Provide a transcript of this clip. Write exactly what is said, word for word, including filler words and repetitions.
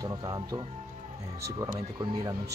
Tanto, eh, sicuramente col Milan non ci